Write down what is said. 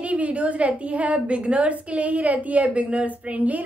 मेरी वीडियोस रहती है बिगनर्स के लिए ही रहती है, बिगनर्स फ्रेंडली।